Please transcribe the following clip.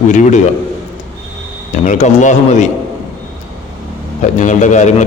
ഉരുവിടുക. ഞങ്ങൾക്ക് അള്ളാഹു മതി, ഞങ്ങളുടെ കാര്യങ്ങൾ.